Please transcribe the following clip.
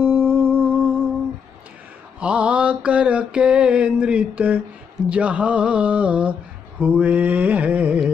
आकर केंद्रित जहाँ हुए हैं।